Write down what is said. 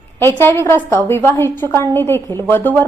HIV ग्रस्त विवाह इच्छुकांनी देखील वधूवर.